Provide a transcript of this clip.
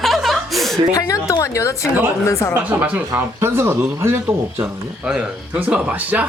8년 동안 여자친구가 없는 사람. 마시는 거 다. 현승아, 너도 8년 동안 없지 않았냐? 아니 아니. 현승아, 마시자.